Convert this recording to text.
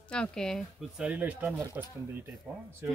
Okay. Full శారీలో stone work వస్తుంది ఈ టైప్.